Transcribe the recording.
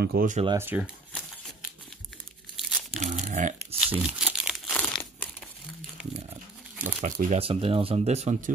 Closer last year. All right, let's see. Looks like we got something else on this one too.